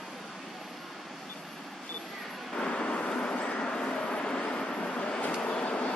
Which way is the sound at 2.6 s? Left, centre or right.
Left.